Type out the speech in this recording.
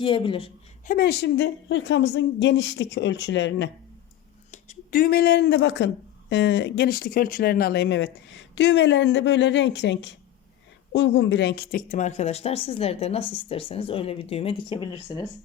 Giyebilir. Hemen şimdi hırkamızın genişlik ölçülerini. Şimdi düğmelerinde bakın. Genişlik ölçülerini alayım, evet. Düğmelerinde böyle renk renk uygun bir renk diktim arkadaşlar. Sizler de nasıl isterseniz öyle bir düğme dikebilirsiniz.